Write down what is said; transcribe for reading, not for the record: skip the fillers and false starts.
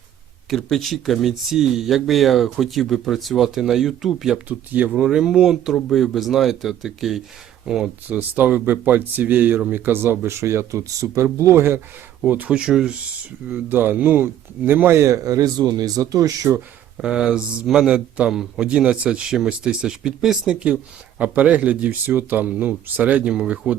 Кирпичі, камінці. Якби я хотів би працювати на YouTube, я б тут євроремонт робив би, знаєте, такий, от, ставив би пальці веєром і казав би, що я тут суперблогер. От, хочу, да, ну, немає резону із-за того, що з мене там 11 з чимось тисяч підписників, а переглядів всього там, ну, в середньому виходить.